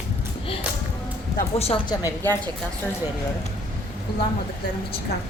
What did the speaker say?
Tamam, boşaltacağım evi, gerçekten söz veriyorum. Kullanmadıklarımı çıkart.